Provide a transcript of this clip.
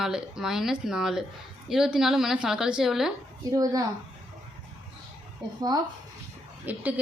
4 minus 4, 24 minus 4 கழிச்சு எவ்வளோ? 20ஆ? F of எட்டுக்கு.